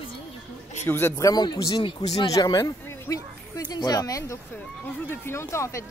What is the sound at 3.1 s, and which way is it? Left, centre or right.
Speech, left.